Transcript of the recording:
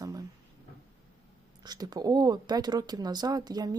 Самим. Що, типу, о, 5 років назад я міг.